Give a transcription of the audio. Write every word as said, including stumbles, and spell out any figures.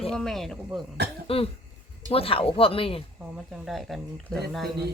ว่าแม่แล้วก็เบิ่ง อืม งัวเถาพร้อมไหมเนี่ย พอมันจังได้กันเครื่องในมัน